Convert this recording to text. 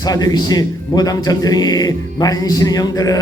사대귀신 무당 점쟁이 만신의 영들을.